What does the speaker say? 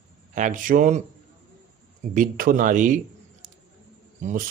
একজন বৃদ্ধ নারী।